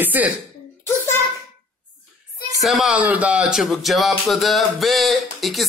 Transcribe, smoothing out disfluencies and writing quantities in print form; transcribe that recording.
Esir. Tutsak. Semanur daha çabuk cevapladı ve 2.